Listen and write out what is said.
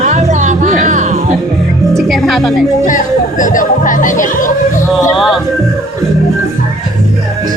น่ารักอ่ะ ที่แกพาตอนไหน เดี๋ยวผู้ชายเต้นเนี่ย อ๋อ